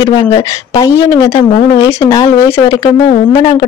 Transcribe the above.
பையனுங்க தான் 3 வயசு 4 வயசு வரைக்கும் உம்மனாங்கொட்டை.